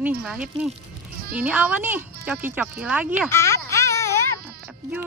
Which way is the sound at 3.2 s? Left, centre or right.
Centre.